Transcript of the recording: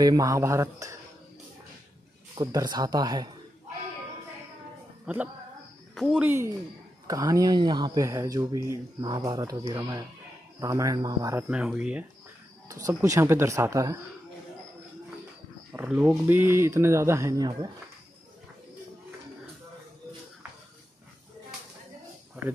ये महाभारत को दर्शाता है, मतलब पूरी कहानियाँ यहाँ पे है जो भी महाभारत वगैरह में, रामायण महाभारत में हुई है, तो सब कुछ यहाँ पे दर्शाता है। और लोग भी इतने ज़्यादा हैं नहीं यहाँ पे। और।